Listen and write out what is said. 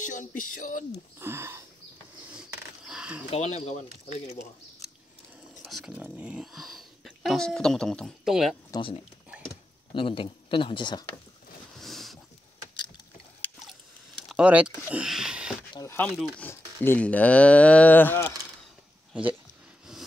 Pishon, pishon. Berkawan ya, berkawan. Ada gini bawah. Pas kena ni. Potong, potong, potong, potong. Potong ya? Potong sini. Ini gunting. Tu nah, Jesa. Alright. Alhamdulillah. Aja.